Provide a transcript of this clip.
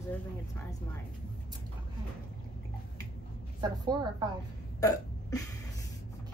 Observing it as mine. Okay. Is that a 4 or a 5?